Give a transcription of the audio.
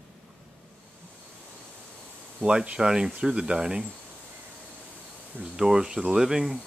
Light shining through the dining. There's doors to the living.